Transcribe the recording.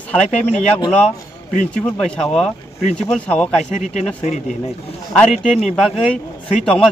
Salai paimani yagulo principal bai sao, principal sao kaisa written no swi ridi hinwi. A written ni bagwi swi tongma.